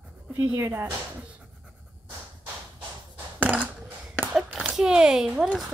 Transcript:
If you hear that. Yeah. Okay, what is